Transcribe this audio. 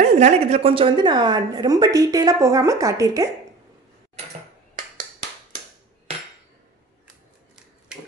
அதனால் இதில் கொஞ்சம் வந்து நான் ரொம்ப டீட்டெயிலாக போகாமல் காட்டியிருக்கேன்.